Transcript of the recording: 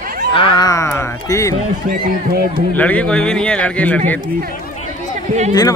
हाँ तीन लड़की कोई भी नहीं है, लड़के लड़के तीनों।